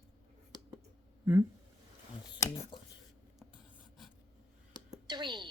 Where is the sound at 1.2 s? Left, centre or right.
Centre.